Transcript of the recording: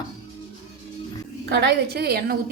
கடாய் வச்சு எண்ணெய் ஊற்றி.